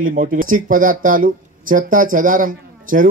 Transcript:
మోటివేటిక్ పదార్థాలు, చెత్త చెదారం చెరువు.